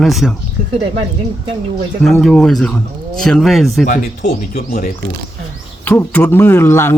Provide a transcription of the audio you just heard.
เลยเสี่ยว คือได้มานี่ยังอยู่ไว้จัก ยังอยู่ไว้ซะก่อน เขียนไว้ซื่อ บาดนี้ธูปนี่จุดมื้อใดปู่ ธูปจุดมื้อหลัง